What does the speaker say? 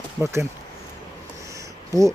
Bakın. Bu.